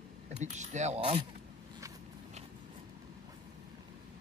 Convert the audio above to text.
If it's still on.